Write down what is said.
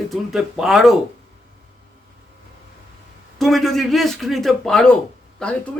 তুলতে পারো, তুমি যদি রিস্ক নিতে পারো, তাহলে তুমি।